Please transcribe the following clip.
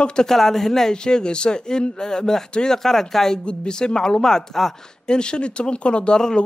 Xogta kale aan helna ay sheegayso in madaxtooyada qaranka ay gudbisay macluumaad ah in $15,000 lagu.